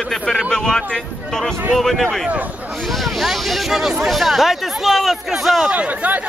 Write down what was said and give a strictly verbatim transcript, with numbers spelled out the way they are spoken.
Будете перебивати, то розмови не вийде. Дайте слово сказати!